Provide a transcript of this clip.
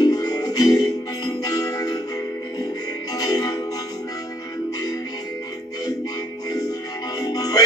(no speech)